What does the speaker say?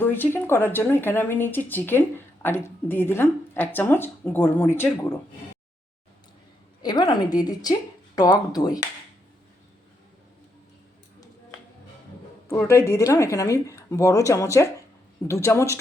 দই চিকেন করার জন্য এখানে আমি নিয়েছি চিকেন আর দিয়ে দিলাম 1 চামচ গোলমরিচের গুঁড়ো। এবার আমি দিয়ে দিচ্ছি টক দই, পুরোটাই দিয়ে দিলাম। এখানে আমি বড় চামচের 2 চামচ।